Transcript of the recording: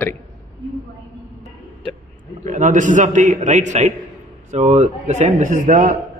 Okay, now this is of the right side. So the same, this is the